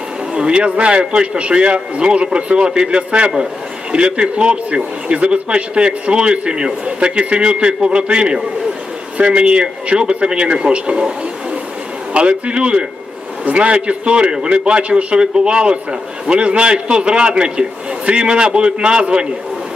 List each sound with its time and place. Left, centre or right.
0.3 s a man's voice: right
12.1 s a man's voice: right